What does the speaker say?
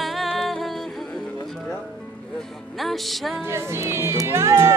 Naša.